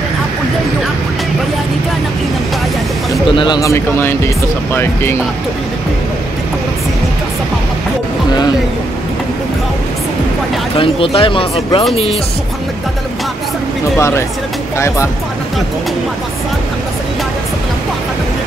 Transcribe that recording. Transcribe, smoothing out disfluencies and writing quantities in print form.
Ganito na lang kami kumain dito sa parking. Ayan. Kain po tayo mga ka-brownies. No pare, kaya pa?